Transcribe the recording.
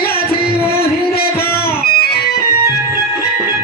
ଅଛି ମୁହିଁ ଦେଖ।